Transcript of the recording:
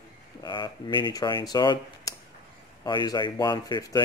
mini tray inside. I use a 115.